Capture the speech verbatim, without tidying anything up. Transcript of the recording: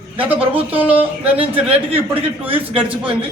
గత ప్రభుత్వంలో నిర్ణయించిన రేటుకి ఇప్పటికి టూ ఇయర్స్ గడిచిపోయింది.